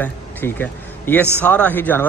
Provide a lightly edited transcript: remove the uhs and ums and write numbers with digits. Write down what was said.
ठीक है, ये सारा ही जानवर।